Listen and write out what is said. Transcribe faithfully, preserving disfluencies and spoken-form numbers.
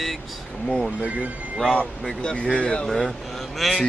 Come on, nigga. Rock, nigga. We here, man. You know what I mean?